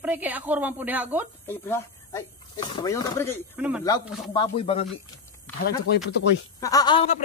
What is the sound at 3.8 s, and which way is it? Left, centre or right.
Speech, centre.